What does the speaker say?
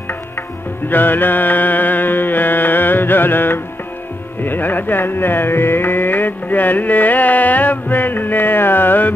जल जल जल जल।